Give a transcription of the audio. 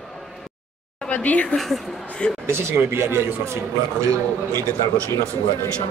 Ese sí que me pillaría yo una figura, rollo, voy a intentar conseguir una figura tocha.